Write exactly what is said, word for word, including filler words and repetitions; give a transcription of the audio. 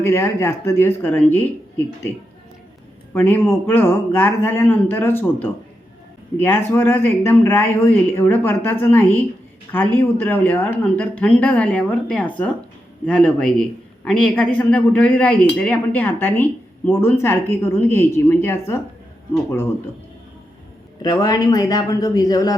केल्यावर जास्त दिवस करंजी टिकते. पण हे मोकळं गार झाल्यानंतरच होतं. गॅसवरच एकदम ड्राय होईल एवढं परताचं नाही. खाली उतरवल्यावर नंतर थंड झाल्यावर ते असं झालं पाहिजे. आणि एखादी समजा गुठळी राहिली तरी आपण ती हाताने मोडून सारखी करून घ्यायची, म्हणजे असं मोकळं होतं. रवा आणि मैदा आपण जो भिजवला.